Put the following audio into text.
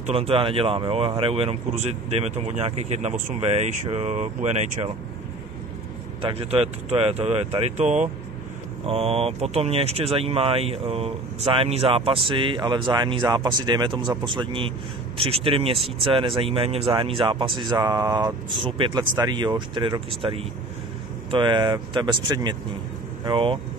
Tohle to já nedělám, jo? Já hraju jenom kurzy, dejme tomu od nějakých 1,8 vejš u NHL. Takže to je tady to. Potom mě ještě zajímají vzájemné zápasy, ale vzájemné zápasy, dejme tomu za poslední 3-4 měsíce, nezajímají mě vzájemné zápasy za, co jsou 5 let starý, jo, 4 roky starý. To je bezpředmětný, jo.